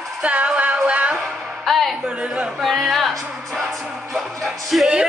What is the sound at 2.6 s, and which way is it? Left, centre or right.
Music, centre.